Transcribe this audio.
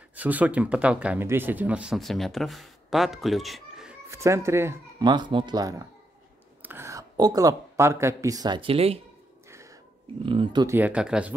С высокими потолками 290 сантиметров, под ключ. В центре Махмутлара. Около парка писателей. Тут я как раз